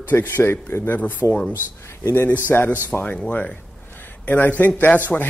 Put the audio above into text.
Takes shape, it never forms in any satisfying way. And I think that's what